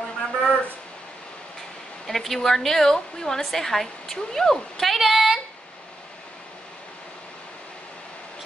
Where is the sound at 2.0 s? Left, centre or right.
Centre.